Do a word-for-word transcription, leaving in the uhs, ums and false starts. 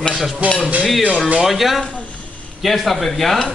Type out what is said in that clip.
Να σας πω δύο λόγια και στα παιδιά.